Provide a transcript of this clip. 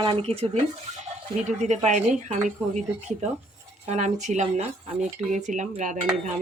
আমি কিছুদিন ভিডিও দিতে পারিনি, আমি খুবই দুঃখিত, কারণ আমি ছিলাম না, আমি একটু গিয়েছিলাম রাধারানী ধাম।